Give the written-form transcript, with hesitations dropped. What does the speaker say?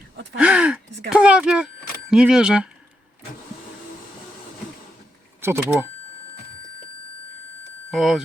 Otwarty. Zgadza. Prawie! Nie wierzę. Co to było? O,